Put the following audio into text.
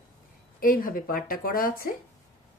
এইভাবে পাড়টা করা আছে।